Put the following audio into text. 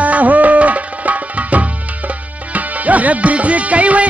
हो। अरे ब्रिज कई वही।